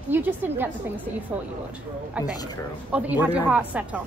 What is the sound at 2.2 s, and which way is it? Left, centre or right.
Speech, centre.